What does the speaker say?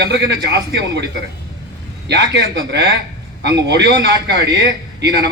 ಜನರಿಗಿನ್ನ ಜಾಸ್ತಿ ಅವ್ನು ಹೊಡಿತಾರೆ. ಯಾಕೆ ಅಂತಂದ್ರೆ ಹಂಗ ಹೊಡೆಯೋ ನಾಟಕ ಆಡಿ ಈ ನನ್ನ.